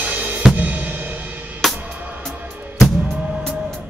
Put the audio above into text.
(no speech)